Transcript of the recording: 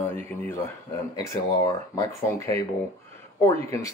You can use an XLR microphone cable, or you can